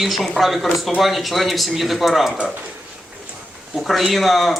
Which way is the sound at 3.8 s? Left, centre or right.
Centre.